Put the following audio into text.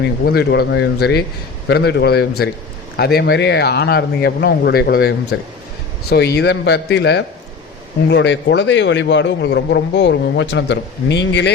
நீங்கள் புகுந்த வீட்டு குலதெய்வமும் சரி, பிறந்த வீட்டு குலதெய்வமும் சரி, அதே மாதிரி ஆணாக இருந்தீங்க அப்படின்னா உங்களுடைய குலதெய்வமும் சரி. ஸோ இதன் பற்றியில் உங்களுடைய குலதெய்வ வழிபாடு உங்களுக்கு ரொம்ப ரொம்ப ஒரு விமோச்சனம் தரும். நீங்களே.